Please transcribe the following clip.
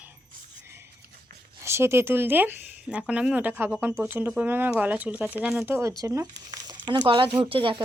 সে তেঁতুল দিয়ে এখন আমি ওটা খাবো, কারণ প্রচণ্ড পরিমাণে আমার গলা চুলকাচ্ছে জানো তো, ওর জন্য মানে গলা ধরছে যাকে।